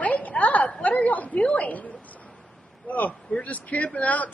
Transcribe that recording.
Wake up! What are y'all doing? Oh, we're just camping out,